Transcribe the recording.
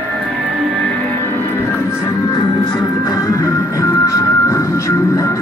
Boys and girls of every age, wouldn't you like